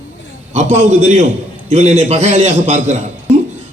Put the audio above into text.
அப்பாவுக்கு தெரியும் இவன் என்னை பகையாளியாக பார்க்கிறான்.